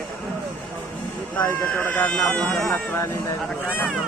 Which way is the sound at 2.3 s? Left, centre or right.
Centre.